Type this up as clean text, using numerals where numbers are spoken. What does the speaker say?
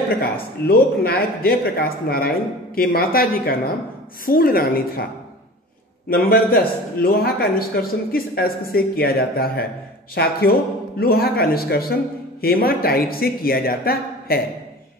प्रकाश, लोकनायक जयप्रकाश नारायण के माताजी का नाम फूल रानी था। नंबर 10, लोहा का निष्कर्षण किस अयस्क से किया जाता है? साथियों, लोहा का निष्कर्षण हेमाटाइट से किया जाता है।